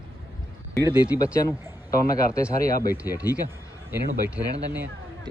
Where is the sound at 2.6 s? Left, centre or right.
Left.